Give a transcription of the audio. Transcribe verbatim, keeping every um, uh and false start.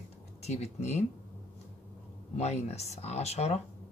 وال t باتنين minus عشرة.